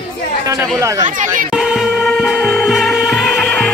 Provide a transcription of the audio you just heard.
बोला।